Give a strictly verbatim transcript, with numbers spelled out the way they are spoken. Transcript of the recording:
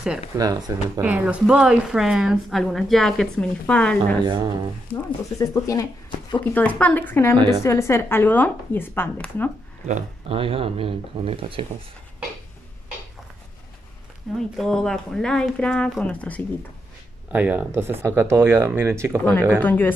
Claro, sí, sí, para... Eh, los boyfriends, algunas jackets, minifaldas, Ah, ya. ¿no? Entonces esto tiene un poquito de spandex, generalmente Ah, ya. suele ser algodón y spandex, ¿no? Claro. Ah, ya, miren, qué bonito, chicos. ¿No? Y todo va con lycra, con nuestro sillito. Ah, ya. Entonces acá todo ya, miren, chicos, para que vean. Con el cotón U S.